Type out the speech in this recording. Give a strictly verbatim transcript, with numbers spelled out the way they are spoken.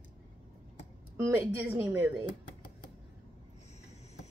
M- Disney movie.